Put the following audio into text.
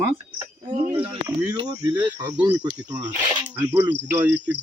মাছ আমি কমিয়ে দেবো, দিলে সব বমি করছি তোমার হাতে। আমি বললাম কি দাও।